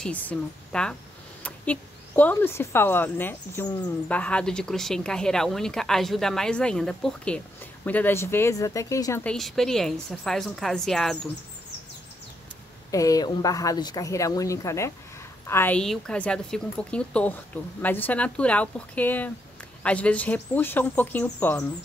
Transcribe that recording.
Tá? E quando se fala, né, de um barrado de crochê em carreira única, ajuda mais ainda. Por quê? Muitas das vezes, até quem já tem experiência, faz um caseado, um barrado de carreira única, né? Aí o caseado fica um pouquinho torto, mas isso é natural porque às vezes repuxa um pouquinho o pano.